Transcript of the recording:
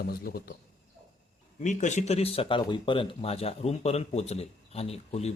समजलं होतं. मी कशीतरी सकाळ होईपर्यंत माझ्या रूमपर्यंत पोचले आणि खोली.